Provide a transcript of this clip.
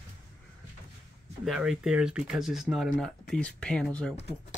That right there is because it's not enough. These panels are